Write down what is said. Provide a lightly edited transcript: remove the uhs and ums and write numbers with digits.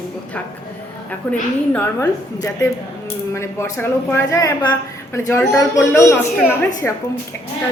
থাক, এখন এমনি নর্মাল, যাতে মানে বর্ষাকালেও পরা যায় বা মানে জল টল পড়লেও নষ্ট না হয়, সেরকম একটা।